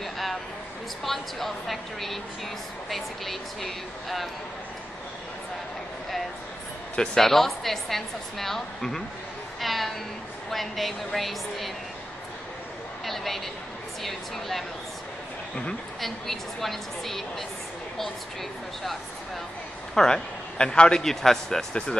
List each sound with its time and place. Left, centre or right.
0.0 s a sound: centre
1.0 s a woman's voice: centre
7.0 s a woman's voice: centre
13.0 s a woman's voice: centre
16.0 s a woman's voice: centre
19.9 s speech: centre
21.0 s a man's voice: centre